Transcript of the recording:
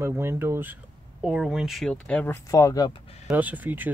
My windows or windshield ever fog up. It also features